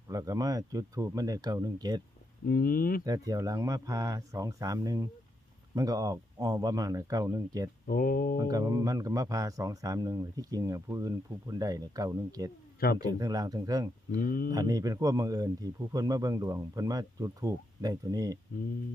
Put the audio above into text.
แล้วก็มาจุดธูปมันได้917 อืม แต่เที่ยวหลังมาพา231มันก็ออกประมาณ917 โอ้ มันก็มาพา231ที่จริงอ่ะผู้อื่นผู้พ้นได้เนี่ย917 ครับ มันถึงทั้งล่างทั้งเทิง อืม อันนี้เป็นความบังเอิญที่ผู้เพิ่นมาเบิ่งดวงเพิ่นมาจุดธูปได้ตัวนี้ อืม